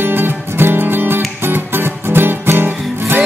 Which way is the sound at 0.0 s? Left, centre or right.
Right.